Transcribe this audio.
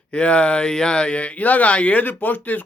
ఇలాగా ఏది పోస్ట్.